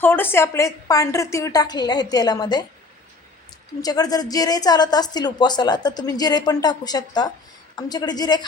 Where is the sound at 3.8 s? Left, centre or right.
Centre.